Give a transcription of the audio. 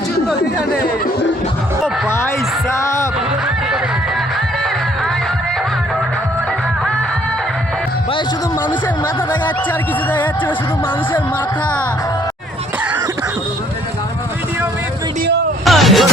এখানে। ও ভাই সাব, ভাই শুধু মানুষের মাথা দেখা যাচ্ছে, আর কিছু দেখা যাচ্ছে না, শুধু মানুষের মাথা।